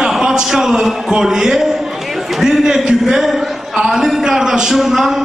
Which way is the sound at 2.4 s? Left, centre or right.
Centre.